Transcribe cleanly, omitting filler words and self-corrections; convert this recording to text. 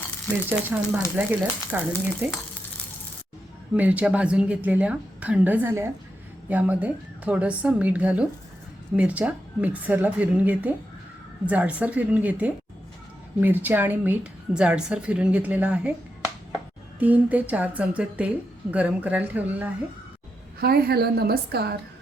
मिरच्या छान भाजल्या गेल्यात, काढून घेते. मिरच्या भाजून घेतलेल्या थंड झाल्या. यामध्ये थोडंसं मीठ घालून मिरच्या मिक्सरला फिरून घेते, जाडसर फिरून घेते. मिरच्या आणि मीठ जाडसर फिरून घेतलेलं आहे. 3 ते 4 चमचे तेल गरम करायला ठेवलेलं आहे. हाय, हॅलो, नमस्कार.